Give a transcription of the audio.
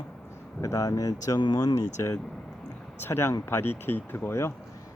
그 다음에 정문 이제 차량 바리케이트고요.